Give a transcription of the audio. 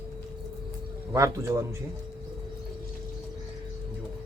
વારતું જવાનું છે. જુઓ.